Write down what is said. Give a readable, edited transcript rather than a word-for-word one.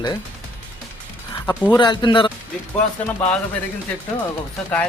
ఆ పువ్వు రాలిపోయిన తర్వాత బిగ్ బాస్ కన్నా బాగా పెరిగిన చెట్టు ఒకసారి కాయలు.